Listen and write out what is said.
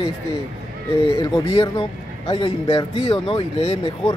El gobierno haya invertido, ¿no? Y le dé mejor.